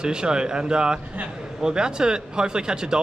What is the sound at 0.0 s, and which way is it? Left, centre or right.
Speech, right.